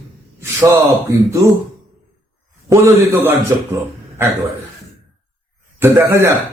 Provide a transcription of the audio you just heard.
সব কিন্তু প্রযোজিত কার্যক্রম একেবারে। তো দেখা যাক।